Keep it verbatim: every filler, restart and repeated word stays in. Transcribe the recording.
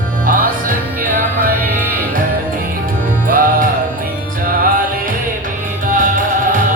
అశక్యమైనది వర్ణించాలేమిలా.